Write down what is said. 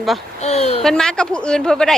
บ่ เออ เพิ่นมากับผู้อื่นเพิ่นบ่ได้